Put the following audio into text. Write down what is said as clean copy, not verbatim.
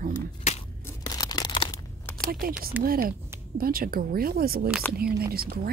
It's like they just let a bunch of gorillas loose in here and they just grab.